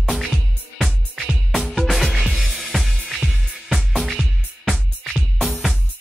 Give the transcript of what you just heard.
(no speech)